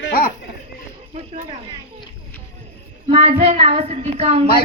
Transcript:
हा. माझे नाव सिद्धिका.